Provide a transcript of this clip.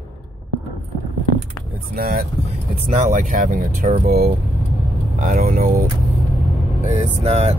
It's not like having a turbo. I don't know. It's not.